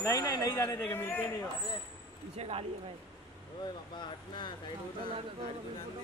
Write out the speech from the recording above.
नहीं नहीं, नहीं जाने देंगे, मिलते नहीं हो। पीछे गाड़ी है भाई। ओए बाबा, हटना साइड।